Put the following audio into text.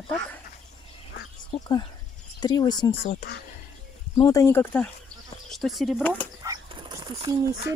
Так, сколько? 3800. Ну вот они как-то, что серебро, что синие.